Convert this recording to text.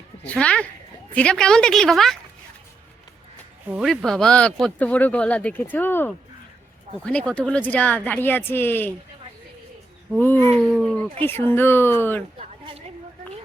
শোনা, জিরাফ কেমন দেখলি বাবা? ওরে বাবা, কত বড় গলা দেখেছো? ওখানে কতগুলো জিরাফ দাঁড়িয়ে আছে। ও কি সুন্দর।